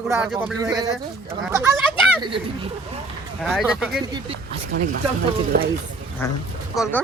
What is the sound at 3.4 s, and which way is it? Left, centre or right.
Speech, centre.